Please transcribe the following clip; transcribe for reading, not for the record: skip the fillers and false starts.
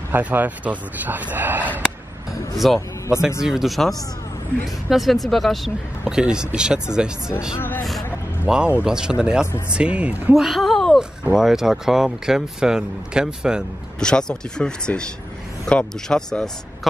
High five, du hast es geschafft. So, was denkst du, wie viel du schaffst? Lass wir uns überraschen. Okay, ich schätze 60. Wow, du hast schon deine ersten 10. Wow! Weiter, komm, kämpfen, kämpfen. Du schaffst noch die 50. Komm, du schaffst das. Komm.